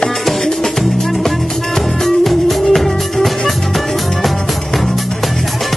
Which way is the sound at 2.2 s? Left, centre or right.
Centre.